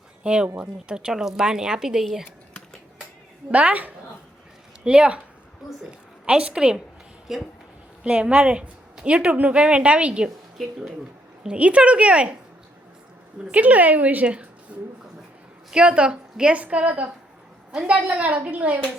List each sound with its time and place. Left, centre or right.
0.2 s speech: right
3.5 s speech: right
4.8 s a woman's voice: right
6.2 s a woman's voice: right
7.3 s speech: centre
8.0 s a woman's voice: right
10.6 s speech: centre
11.4 s speech: right
13.5 s a woman's voice: right
14.7 s a woman's voice: right
16.6 s speech: right